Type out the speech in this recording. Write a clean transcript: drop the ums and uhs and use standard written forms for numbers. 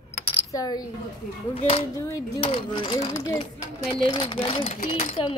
Sorry, we're gonna do a do-over. It's because my little brother peed some.